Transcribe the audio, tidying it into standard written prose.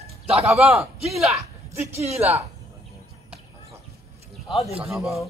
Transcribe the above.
Jagaban, killer, the killer. How they be now?